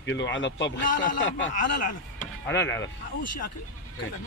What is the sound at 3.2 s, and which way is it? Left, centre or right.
Speech, left.